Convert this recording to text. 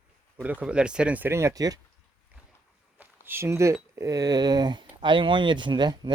Burada köpekler serin serin yatıyor. Şimdi ayın 17'sinde.